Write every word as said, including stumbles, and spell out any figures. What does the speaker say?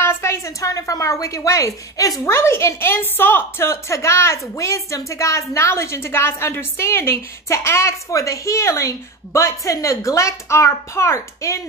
God's face and turning from our wicked ways. It's really an insult to, to God's wisdom, to God's knowledge, and to God's understanding to ask for the healing, but to neglect our part in